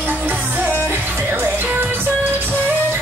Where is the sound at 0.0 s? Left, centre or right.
Right.